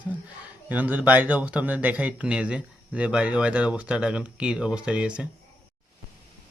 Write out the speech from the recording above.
এখন যদি বাইরের অবস্থা আপনাদের দেখাই একটু নিয়ে যে বাইরের ওয়েদার অবস্থাটা এখন কী অবস্থা রয়েছে।